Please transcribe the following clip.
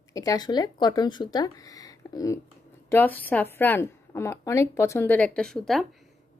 এটা আসলে কটন সুতা, টপ সাফরান, আমার অনেক পছন্দের একটা সুতা।